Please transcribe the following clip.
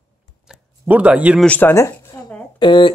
Burada 23 tane. Evet.